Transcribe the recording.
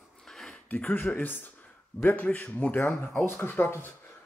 Die Küche ist wirklich modern ausgestattet.